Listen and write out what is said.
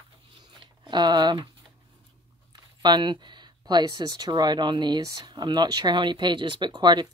Fun places to write on these. I'm not sure how many pages, but quite a